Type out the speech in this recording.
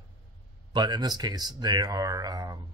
But in this case, they are